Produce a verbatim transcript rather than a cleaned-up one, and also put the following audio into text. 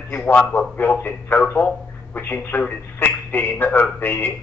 Twenty-one were built in total, which included sixteen of the